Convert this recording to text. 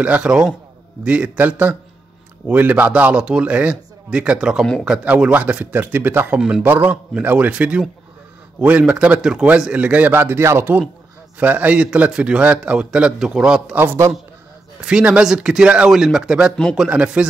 الآخر اهو، دي التالتة، واللي بعدها على طول اهي، دي كانت أول واحدة في الترتيب بتاعهم من بره من أول الفيديو، والمكتبه التركواز اللي جاية بعد دي على طول. فاي الثلاث فيديوهات أو الثلاث ديكورات أفضل. في نماذج كتيرة قوي للمكتبات ممكن انفذها.